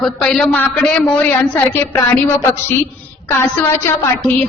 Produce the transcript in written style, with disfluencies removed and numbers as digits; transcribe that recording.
पहिलं माकडे, मोर यांसारखे प्राणी व पक्षी, कासवाच्या पाठी.